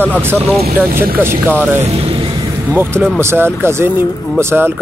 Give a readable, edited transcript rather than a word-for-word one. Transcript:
अक्सर लोग टेंशन का शिकार हैं, मुख्तलिफ मसाइल का, ज़हनी मसाइल का।